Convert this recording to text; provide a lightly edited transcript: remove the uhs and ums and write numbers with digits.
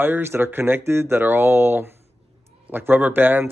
Wires that are connected that are all like rubber band.